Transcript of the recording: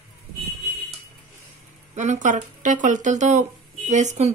మనం కరెక్ట్గా కొలతలతో వేసుకుంటే.